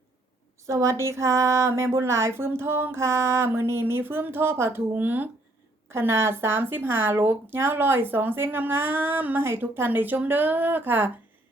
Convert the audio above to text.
สวัสดีค่ะ แม่บุญหลายฟืมทองค่ะ มื้อนี้มีฟืมทอผ้าถุง ขนาด 35 ลบยาว102เส้นงามๆมาให้ทุกท่านได้ชมเด้อค่ะ